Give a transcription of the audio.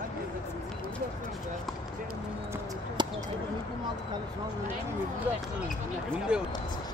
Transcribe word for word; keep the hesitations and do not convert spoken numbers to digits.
ముందే.